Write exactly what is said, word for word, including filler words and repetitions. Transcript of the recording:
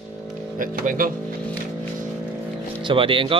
Ayo, coba engkol. Coba di engkol.